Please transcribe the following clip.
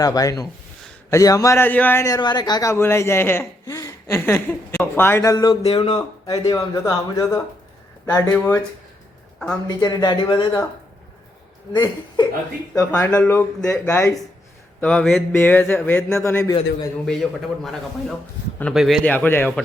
ભાઈનું હજી અમારા જેવા ને યાર, મારે કાકા બોલાઈ જાય છે. Final look દેવનો. અરે દેવ, આમ જોતો, આમ જોતો, દાઢી મૂછ, આમ નીચેની દાઢી બધે તો નહીં. તો final look guys. તો આ વેદ બેવે છે. વેદને તો નહીં બેવા દેવું ગાઈસ. હું બેજો ફટાફટ, મારા કપાઈ લઉં અને પછી વેદે આખો જાય.